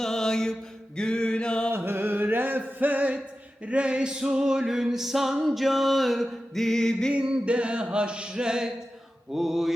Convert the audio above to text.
Günahı refet, Resulün sancağı dibinde haşret.